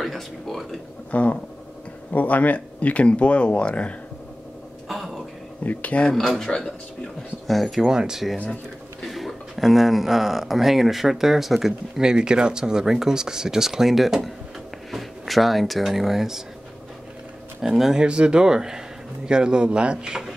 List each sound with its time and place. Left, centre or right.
0.0 s speech: centre
1.1 s speech: left
4.8 s a sound: centre
5.6 s speech: left
6.0 s speech: centre
7.8 s speech: centre
9.0 s speech: centre
17.6 s speech: centre
18.0 s speech: centre